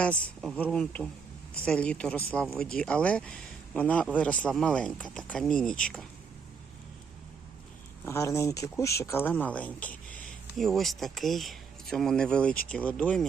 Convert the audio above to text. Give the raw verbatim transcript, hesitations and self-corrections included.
Без ґрунту. Все літо росла в воді, але вона виросла маленька, така мінічка. Гарненький кущик, але маленький. І ось такий в цьому невеличкій водоймі.